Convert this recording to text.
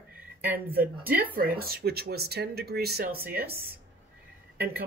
And the difference, which was 10 degrees Celsius, and come